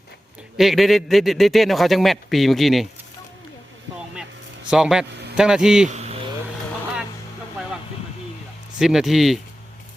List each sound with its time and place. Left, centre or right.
0.5 s a man's voice: centre
4.7 s a man's voice: centre
5.9 s vehicle: right
8.8 s a man's voice: centre